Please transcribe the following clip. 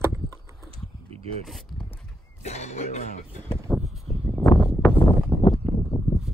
Be good. All the way around.